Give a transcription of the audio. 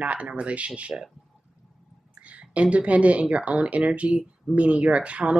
Not in a relationship. Independent in your own energy, meaning you're accountable.